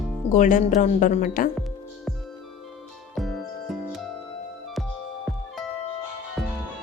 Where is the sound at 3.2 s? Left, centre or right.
Centre.